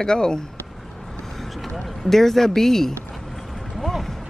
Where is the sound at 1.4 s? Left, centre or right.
Centre.